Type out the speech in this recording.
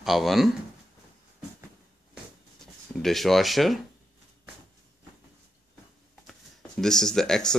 Oven, dishwasher. This is the access.